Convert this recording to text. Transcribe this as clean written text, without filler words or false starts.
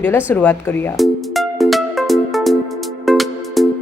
व्हिडिओला सुरुवात करूया.